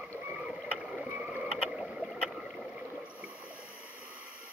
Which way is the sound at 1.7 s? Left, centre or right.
Centre.